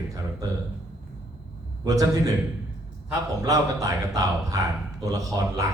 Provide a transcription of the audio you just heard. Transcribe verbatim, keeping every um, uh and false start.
Character เวอร์ชันที่ หนึ่ง ถ้าผมเล่ากระต่ายกับเต่าผ่านตัวละครหลัก